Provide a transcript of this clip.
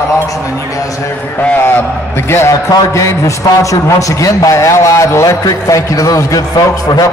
Auction than you guys have here. Our card games were sponsored once again by Allied Electric. Thank you to those good folks for helping.